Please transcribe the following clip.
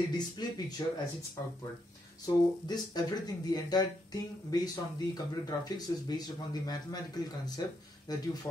The display picture as its output. So this everything, the entire thing based on the computer graphics is based upon the mathematical concept that you